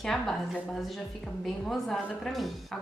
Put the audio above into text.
Que é a base. A base já fica bem rosada pra mim.